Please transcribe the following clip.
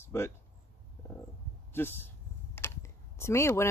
But just to me, it wouldn't.